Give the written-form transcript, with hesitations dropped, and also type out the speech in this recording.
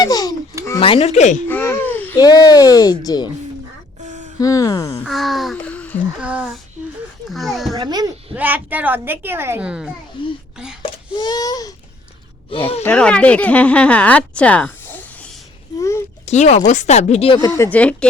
মাইনুরকে এই যে। আমি একটার অর্ধেক খেয়ে ফেলাই। একটার অর্ধেক। হ্যাঁ হ্যাঁ হ্যাঁ, আচ্ছা। কি অবস্থা ভিডিও করতে যে।